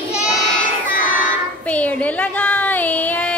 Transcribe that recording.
पेड़ लगाए।